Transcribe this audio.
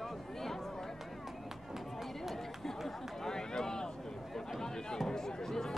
He asked for it. That's how you do it. I have them in fucking position.